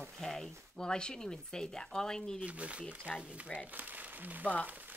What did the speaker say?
Okay. Well, I shouldn't even say that. All I needed was the Italian bread. But